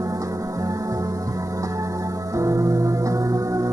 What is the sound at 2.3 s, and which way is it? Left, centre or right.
Music, right.